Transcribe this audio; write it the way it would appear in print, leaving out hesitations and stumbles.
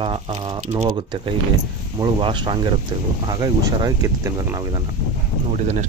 ನೋವಾಗುತ್ತೆ ಕೈಗೆ, ಮುಳ್ಳು ಭಾಳ ಸ್ಟ್ರಾಂಗ್ ಇರುತ್ತೆ ಇದು. ಹಾಗಾಗಿ ಹುಷಾರಾಗಿ ಕಿತ್ತು ತಿನ್ಬೇಕು ನಾವು ಇದನ್ನು. ನೋಡಿ, ಇದನ್ನು.